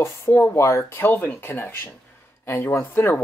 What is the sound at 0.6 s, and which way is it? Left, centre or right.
Speech, left.